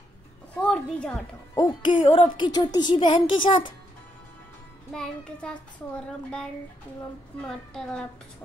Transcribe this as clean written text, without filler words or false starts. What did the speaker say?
और भी ज्यादा। ओके, और आपकी छोटी सी बहन के साथ? बहन के साथ सो रहा हूँ, बहन मतलब।